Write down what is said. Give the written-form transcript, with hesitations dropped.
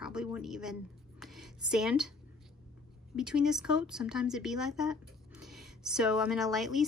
Probably wouldn't even sand between this coat. Sometimes it'd be like that. So I'm gonna lightly